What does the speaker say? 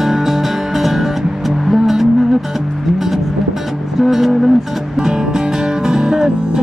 Long night,